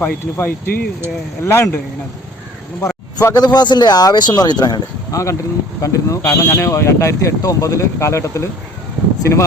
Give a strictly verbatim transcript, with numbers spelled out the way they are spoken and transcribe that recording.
ഫൈറ്റിന് fight എല്ലാം ഉണ്ട് ഇതിനകത്ത്. ഒന്നും ഫഹദ് ഫാസിലിന്റെ ആവേശം എന്ന് പറഞ്ഞ ചിത്രം എങ്ങനെയുണ്ട്? ആ, കണ്ടിരുന്നു കണ്ടിരുന്നു. കാരണം ഞാൻ രണ്ടായിരത്തി എട്ട് ഒമ്പതിൽ കാലഘട്ടത്തിൽ സിനിമ.